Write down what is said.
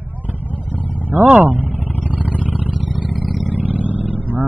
Oo.